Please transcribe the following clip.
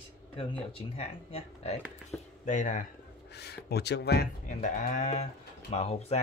thương hiệu chính hãng nhé. Đấy, đây là một chiếc van em đã mở hộp ra.